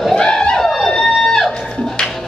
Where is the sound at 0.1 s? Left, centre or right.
Left.